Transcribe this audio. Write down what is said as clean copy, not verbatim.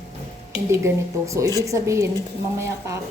Hindi ganito. So, ibig sabihin, mamaya pa.